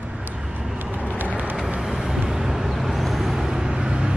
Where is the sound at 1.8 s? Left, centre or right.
Centre.